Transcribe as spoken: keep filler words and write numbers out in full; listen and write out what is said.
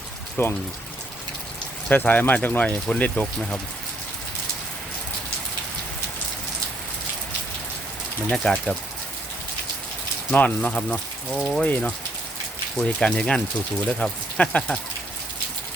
ช่วง สายๆมาจักหน่อยฝนได้ตกนะครับ บรรยากาศกับ นอนเนาะครับเนาะโอ้ยเนาะ ผู้เหตุการณ์เหตุงานสู้ๆเลยครับ